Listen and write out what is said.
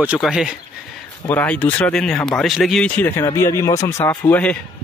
हो चुका है और आज दूसरा दिन यहाँ बारिश लगी हुई थी, लेकिन अभी अभी मौसम साफ़ हुआ है।